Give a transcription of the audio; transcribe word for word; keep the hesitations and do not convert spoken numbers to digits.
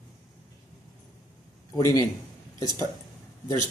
What do you mean? It's there's.